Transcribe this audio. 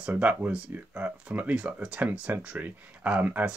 So that was from at least like the 10th century, and